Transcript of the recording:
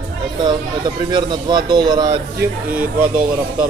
Это примерно 2 доллара один и 2 доллара второй.